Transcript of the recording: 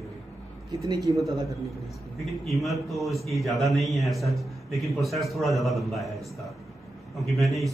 कितनी कीमत अदा करनी पड़ी इसकी? लेकिन कीमत तो इसकी ज़्यादा नहीं है सच, लेकिन प्रोसेस थोड़ा ज़्यादा लंबा है इसका, क्योंकि मैंने इस।